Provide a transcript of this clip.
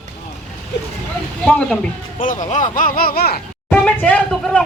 போங்க தம்பி. போலாம், வா வா வா வா. எப்பவுமே சேர தூக்குறது.